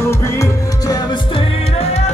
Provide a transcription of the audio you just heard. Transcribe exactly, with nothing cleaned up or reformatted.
Be devastated.